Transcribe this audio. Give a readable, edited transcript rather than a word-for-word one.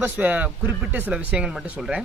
குறிப்பிட்ட சில விஷயங்கள் மட்டும் சொல்கிறேன்.